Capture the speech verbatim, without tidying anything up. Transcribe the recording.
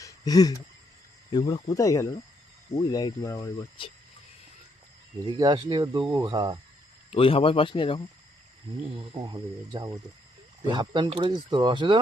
এগুলো কোথায় গেল না? ওই লাইট মারামারি করছে। এদিকে আসলে ও দেবো ঘা। ওই হাওয়ায় পাস নি এরকম। হুম, ওরকম হবে, যাবো তো। তুই হাফ প্যান্ট পরেছিস তো, অসুবিধা।